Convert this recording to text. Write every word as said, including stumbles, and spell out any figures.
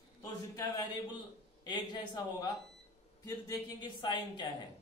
तो जिनका वेरिएबल एक जैसा होगा, फिर देखेंगे साइन क्या है।